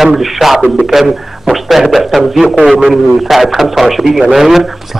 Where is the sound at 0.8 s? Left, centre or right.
Centre.